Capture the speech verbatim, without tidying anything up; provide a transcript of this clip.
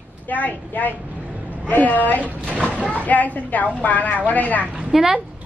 Jay, Jay, Jay ơi, Jay xin chào ông bà nào qua đây nè. Nhanh lên.